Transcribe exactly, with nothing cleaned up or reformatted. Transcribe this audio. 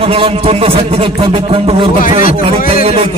തുല്യ ശക്തികൾ തമ്മിൽ കൊണ്ടുപോകുമ്പോൾ കളിക്കൈയിലേക്ക്.